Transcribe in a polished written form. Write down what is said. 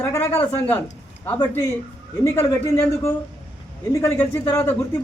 రకరకాల సంఘాలు. కాబట్టి ఎన్నికలు పెట్టింది ఎందుకు? ఎన్నికలు గెలిచిన తర్వాత గుర్తింపు.